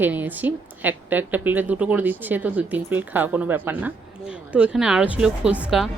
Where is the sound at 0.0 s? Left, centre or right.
Centre.